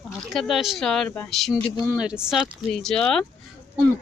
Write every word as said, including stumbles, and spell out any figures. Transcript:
Arkadaşlar ben şimdi bunları saklayacağım. Umut.